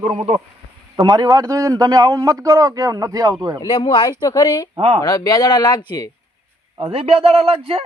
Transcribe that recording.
કરું? હું તો તમારી વાટ જોઈ છે ને, તમે આવું મત કરો કે નથી આવતું એમ. એટલે હું આવીશ તો ખરી. હા. પણ હવે 2 દાડા લાગશે. હજી 2 દાડા લાગશે?